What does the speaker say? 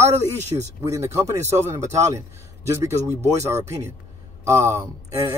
Of the issues within the company itself and the battalion, just because we voice our opinion. And